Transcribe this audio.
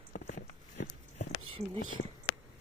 Şimdi.